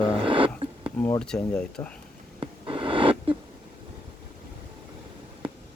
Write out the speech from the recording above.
Mode change ಆಯಿತು.